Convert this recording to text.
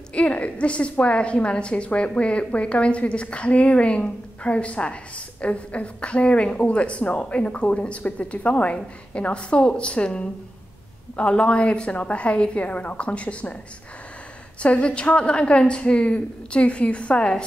You know, this is where humanity is. We're going through this clearing process of clearing all that's not in accordance with the divine in our thoughts and our lives and our behaviour and our consciousness. So the chant that I'm going to do for you first.